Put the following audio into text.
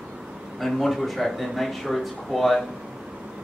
and want to attract them, make sure it's quite